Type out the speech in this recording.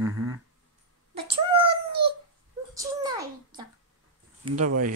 Угу. Почему он не начинается? Ну, давай.